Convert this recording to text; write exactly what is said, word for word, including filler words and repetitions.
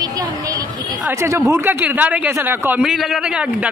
थी, हमने लिखी थी। अच्छा, जो भूत का किरदार है कैसा लगा? कॉमेडी लग रहा था क्या?